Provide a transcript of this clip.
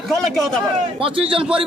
25 জন।